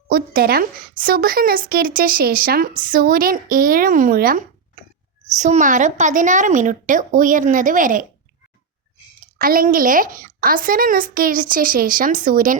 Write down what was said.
ഉത്തരം: സുബ്ഹ് നിസ്കരിച്ച ശേഷം സൂര്യൻ 7 മുഴം സുമാർ 16 മിനിറ്റ് ഉയർന്നത് വരെ. അല്ലെങ്കിൽ അസർ നിസ്കരിച്ച ശേഷം സൂര്യൻ.